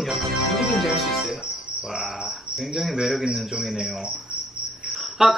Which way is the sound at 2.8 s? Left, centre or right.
Centre.